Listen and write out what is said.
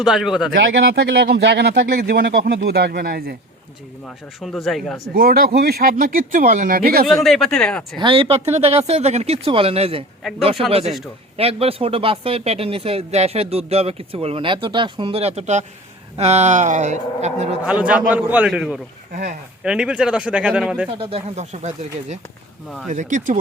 দুধ আসবে কোথা থেকে? জায়গা না থাকলে, এরকম জায়গা না থাকলে জীবনে কখনো দুধ আসবে না। এই যে। জি, মাশাআল্লাহ, সুন্দর জায়গা আছে। গরুটা খুবই স্বাদ না, কিচ্ছু বলে না, ঠিক আছে। নিপিলগুলো কিন্তু এই পাতে দেখা যাচ্ছে। হ্যাঁ, এই পার থেকে দেখা যাচ্ছে, দেখেন কিচ্ছু বলে না, এই যে একদম দর্শক ভাই দেখেন, শান্তশিষ্ট। একবারে ছোট বাচ্চা পেটের নিচে দেশের দুধ দেওয়া হবে, কিচ্ছু বলবো না। এতটা সুন্দর, এতটা আপনার হচ্ছে ভালো জাতমান কোয়ালিটির গরু। হ্যাঁ। এটা নিপিল চারা দর্শক দেখা দেন আমাদের। নিপিলটা দেখেন দর্শক ভাইদেরকে, যে এই যে কিচ্ছু।